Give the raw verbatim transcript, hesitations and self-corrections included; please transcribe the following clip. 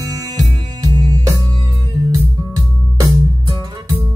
(no speech)